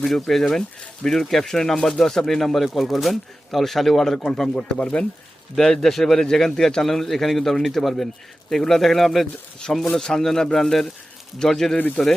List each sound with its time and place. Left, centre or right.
0.0 s a man's voice: centre
5.5 s a man's voice: centre